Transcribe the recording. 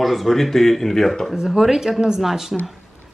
Може згоріти інвертор. Згорить однозначно.